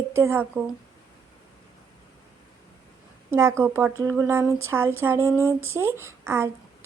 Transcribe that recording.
দেখতে থাকো। দেখো পটলগুলো আমি ছাল ছাড়িয়ে নিয়েছি আর।